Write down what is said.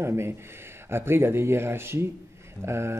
Mais après, il y a des hiérarchies.